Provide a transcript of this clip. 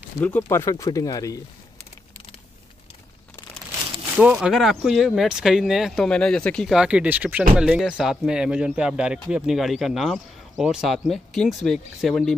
बिल्कुल perfect fitting आ रही है। तो अगर आपको ये मैट्स खरीदने हैं तो मैंने जैसे कि कहा कि डिस्क्रिप्शन में लेंगे, साथ में अमेजोन पे आप डायरेक्ट भी अपनी गाड़ी का नाम और साथ में किंग्सवे 7D।